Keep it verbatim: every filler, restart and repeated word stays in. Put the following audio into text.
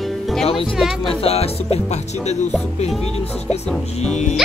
Então, antes de começar a super partida do super vídeo, não se esqueçam de...